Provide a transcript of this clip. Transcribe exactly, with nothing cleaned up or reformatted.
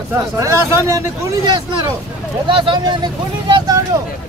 ప్రజాస్వామ్యాన్ని కూలీ చేస్తున్నారు, ప్రజాస్వామ్యాన్ని కూలీ చేస్తున్నారు.